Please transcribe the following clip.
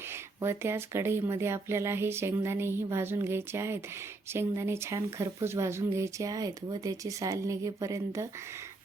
व त्याच कढईमध्ये आपल्याला हे शेंगदाणेही भाजून घ्यायचे आहेत. शेंगदाणे छान खरपूस भाजून घ्यायचे आहेत व त्याची साल निघेपर्यंत.